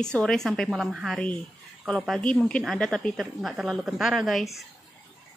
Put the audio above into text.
Sore sampai malam hari. Kalau pagi mungkin ada tapi nggak terlalu kentara guys.